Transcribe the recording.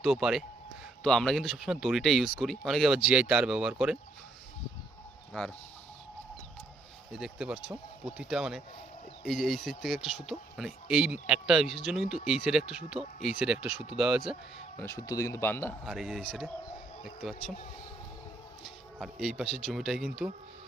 পারে। তো আমরা কিন্তু সবসময় দড়িটা ইউজ করি, অনেকে আবার জিআই তার ব্যবহার করে। আর এই দেখতে পাচ্ছ প্রতিটা মানে এই যে এই সাইড থেকে একটা সুতো, মানে এই একটা বিশের জন্য কিন্তু এই সাইডে একটা সুতো, এই সাইডে একটা সুতো দেওয়া হয়েছে, মানে সুতোতে কিন্তু বান্ধা। আর এই যে এই সাইডে দেখতে পাচ্ছ, আর এই পাশের জমিটাই কিন্তু।